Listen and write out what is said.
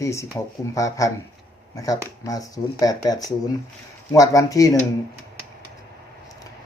ที่ 16 กุมภาพันธ์นะครับ มา 0880 งวดวันที่ 1